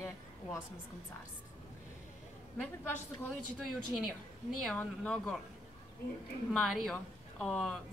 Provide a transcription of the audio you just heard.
U Osmanskom carstvu. Mehmed Paša Sokolović je to i učinio. Nije on mnogo mario o